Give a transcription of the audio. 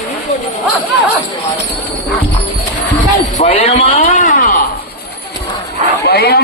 భయమా? భయం.